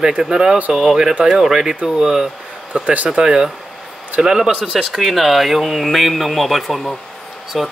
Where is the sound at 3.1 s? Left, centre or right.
Centre.